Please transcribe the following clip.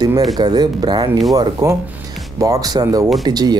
எதுவுமே இருக்காது, பிராண்ட் நியூவாக இருக்கும். பாக்ஸ் அந்த ஓடிஜி.